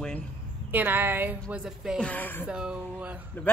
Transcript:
And I was a fail, so.